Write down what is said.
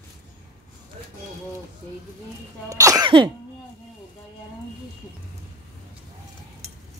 ଓହୋ, ସେଇଥିପାଇଁ। ଓଦାଳିଆ ରହୁଛି।